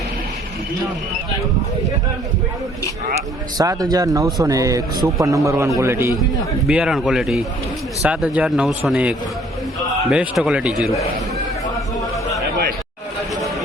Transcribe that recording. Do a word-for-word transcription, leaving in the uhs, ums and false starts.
સાત હજાર નવસો ને એક, super number one quality, બિયારણ ક્વોલિટી, સાત હજાર નવસો ને એક, બેસ્ટ ક્વોલિટી જીરું.